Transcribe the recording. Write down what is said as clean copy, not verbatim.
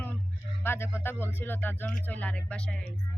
বাজে কথা বলছিল, তার জন্য চলে আরেক বাসায় আইছে।